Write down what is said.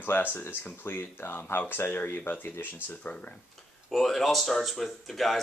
Class is complete. How excited are you about the additions to the program? Well, it all starts with the guys.